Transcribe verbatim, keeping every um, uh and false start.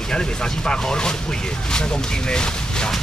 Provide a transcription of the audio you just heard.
件你卖三四百箍，你看著贵的，咱讲真的，啊。